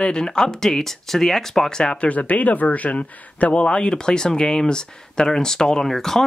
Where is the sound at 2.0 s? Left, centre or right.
Left.